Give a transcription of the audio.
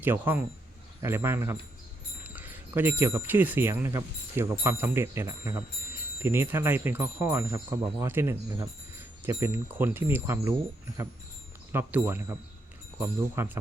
เกี่ยวข้อง อะไรบ้างนะครับ ก็จะเกี่ยวกับชื่อเสียงนะครับ เกี่ยวกับความสำเร็จเนี่ยแหละนะครับ ทีนี้ถ้าไล่เป็นข้อๆนะครับก็บอกว่าข้อที่1นะครับ จะเป็นคนที่มีความรู้นะครับ รอบตัวนะครับ ความรู้ความสา